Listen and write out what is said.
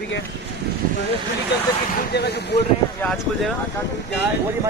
ठीक है, तो होपफुली कल तक ये खुल जाएगा जो बोल रहे हैं, या आज खुल जाएगा।